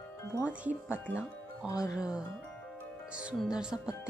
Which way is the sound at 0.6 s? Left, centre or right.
Centre.